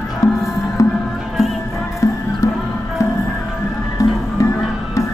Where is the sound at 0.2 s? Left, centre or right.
Left.